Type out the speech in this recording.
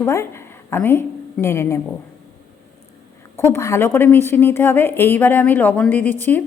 বার আমি নেড়ে নেব। খুব ভালো করে মিশিয়ে নিতে হবে। এইবারে আমি লবণ দিয়ে দিচ্ছি।